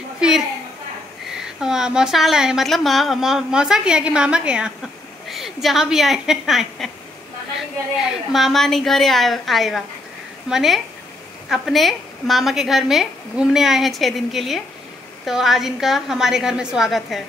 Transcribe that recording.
फिर मौसाल आए हैं, मतलब मौसा के यहाँ कि मामा के यहाँ, जहाँ भी आए हैं, आए हैं। मामा नहीं घरे आए वा, माने अपने मामा के घर में घूमने आए हैं 6 दिन के लिए। तो आज इनका हमारे घर में स्वागत है।